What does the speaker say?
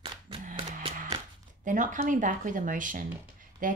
They're not coming back with emotion. They're